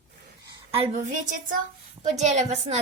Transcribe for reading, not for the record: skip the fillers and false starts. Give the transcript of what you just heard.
Albo wiecie co? Podzielę was na